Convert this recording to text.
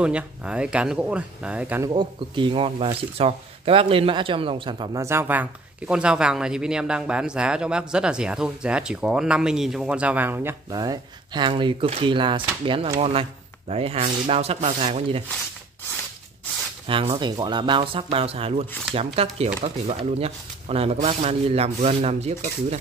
Luôn nhá. Đấy, cán gỗ này, đấy, cán gỗ cực kỳ ngon và xịn sò. Các bác lên mã cho em dòng sản phẩm là dao vàng. Cái con dao vàng này thì bên em đang bán giá cho bác rất là rẻ thôi, giá chỉ có 50.000 cho một con dao vàng thôi nhá. Đấy, hàng thì cực kỳ là sắc bén và ngon này. Đấy, hàng thì bao sắc bao xài có gì này. Hàng nó phải gọi là bao sắc bao xài luôn, chém các kiểu các thể loại luôn nhá. Con này mà các bác mang đi làm vườn làm giếc các thứ này.